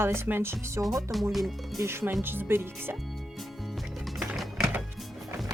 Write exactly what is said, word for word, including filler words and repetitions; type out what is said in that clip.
Менше всього, тому він більш-менш зберігся.